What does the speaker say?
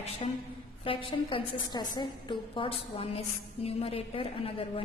Fraction consists as a two parts. One is numerator, another one.